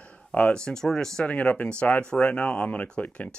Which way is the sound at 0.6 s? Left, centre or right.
Centre.